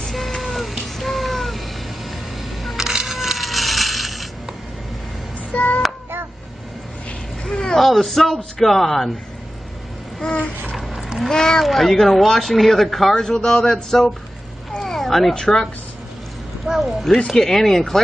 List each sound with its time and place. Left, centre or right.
0.0 s a sound: centre
5.5 s child singing: left
7.4 s cat: centre
7.8 s speech: centre
10.2 s babbling: centre
11.1 s speech: centre
13.1 s a man's voice: centre
14.8 s cat: centre
15.3 s a man's voice: centre
16.8 s speech: centre